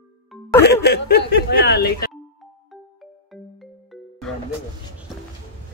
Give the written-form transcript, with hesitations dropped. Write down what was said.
اوئے لائٹاں۔